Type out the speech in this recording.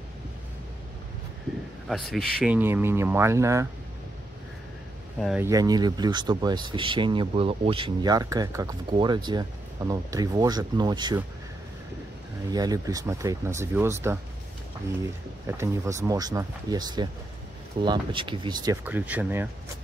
Освещение минимальное. Я не люблю, чтобы освещение было очень яркое, как в городе. Оно тревожит ночью. Я люблю смотреть на звезды. И это невозможно, если лампочки везде включены.